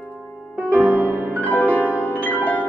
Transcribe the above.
(no speech)